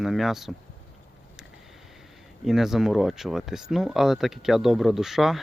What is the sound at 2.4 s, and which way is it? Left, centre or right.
Speech, centre.